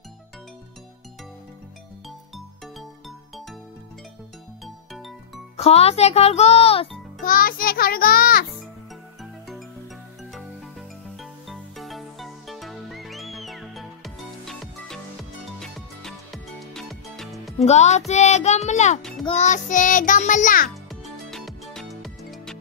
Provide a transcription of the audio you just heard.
ख से खरगोश। ख से खरगोश। ग से गमला। ग से गमला।